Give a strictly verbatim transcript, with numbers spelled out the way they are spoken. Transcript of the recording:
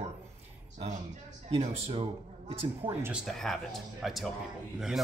Um, you know, so it's important just to have it, I tell people. You know.